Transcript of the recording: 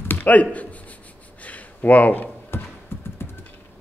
Ай! Вау!